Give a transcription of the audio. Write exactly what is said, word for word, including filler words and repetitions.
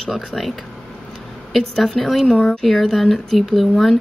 Looks like. It's definitely more sheer than the blue one.